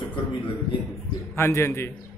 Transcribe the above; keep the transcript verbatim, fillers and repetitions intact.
चक्कर भी लग लिए उसके। हाँ जी हाँ जी।